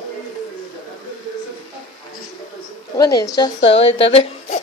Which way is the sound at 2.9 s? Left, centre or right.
Centre.